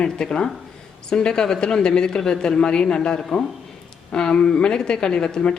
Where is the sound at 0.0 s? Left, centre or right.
Left.